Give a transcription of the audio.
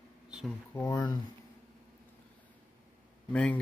Some corn, mango.